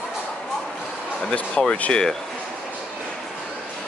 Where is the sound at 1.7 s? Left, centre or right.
Centre.